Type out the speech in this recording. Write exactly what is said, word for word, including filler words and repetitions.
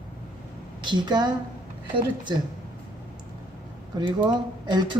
기가 헤르츠, 그리고 엘투.